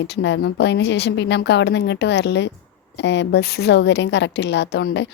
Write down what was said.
ആയിട്ടുണ്ടായിരുന്നു. അപ്പോൾ അതിന് ശേഷം പിന്നെ നമുക്ക് അവിടെ നിന്ന് ഇങ്ങോട്ട് വരൽ ബസ് സൗകര്യം കറക്റ്റ് ഇല്ലാത്തതുകൊണ്ട്.